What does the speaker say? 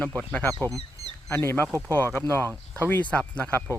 นบทนะครับผม อันนี้มาพบพ้อกับน้องทวีศัพท์นะครับผม